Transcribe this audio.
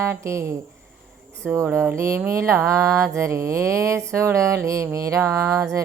सोडली मी लाज रे, सोडली मी लाज.